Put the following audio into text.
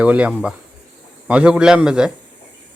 गोली आंबा. मावशी, कुठल्या आंब्याचा आहे?